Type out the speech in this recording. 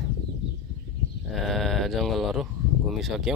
जङ्गलहरू घुमिसक्यौँ।